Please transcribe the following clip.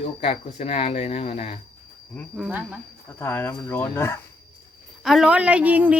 โอกาสโฆษณาเลยนะมานา มามา ถ้าถ่ายนะมันร้อนนะ เอาร้อนแล้วยิงดิ